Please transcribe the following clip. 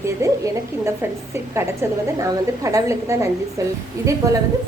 எனக்கு இந்த ஃப்ரெண்ட்ஷிப் கிடச்சது வந்து நான் வந்து கடவுளுக்கு தான் நன்றி சொல். இதே போல் வந்து.